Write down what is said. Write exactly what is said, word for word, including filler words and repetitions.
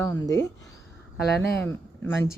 ఉంది. అలానే మంచి.